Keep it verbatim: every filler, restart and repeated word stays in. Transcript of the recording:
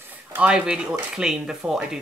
I really ought to clean before I do.